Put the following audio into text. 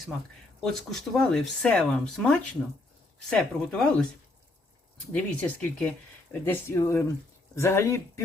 Смак. От скуштували, все вам смачно, все приготувалось. Дивіться, скільки десь взагалі.